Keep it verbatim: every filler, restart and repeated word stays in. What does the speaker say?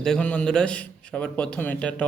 দেখুন বন্ধুরা, সবার প্রথম এটা।